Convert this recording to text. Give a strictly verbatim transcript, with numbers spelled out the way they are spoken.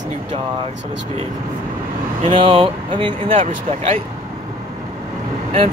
New dog, so to speak. You know, I mean, in that respect, I and.